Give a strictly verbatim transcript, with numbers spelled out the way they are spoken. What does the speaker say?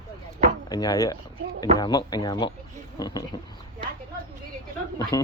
အညာရဲ့အညာမောက်အညာမောက်။ ကျွန်တော်တူလေးတွေကျွန်တော်။